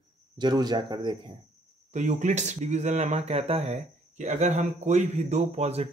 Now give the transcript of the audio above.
ज़रूर जाकर देखें। तो Euclid's division lemma कहता है कि अगर हम कोई भी दो पॉजिटिव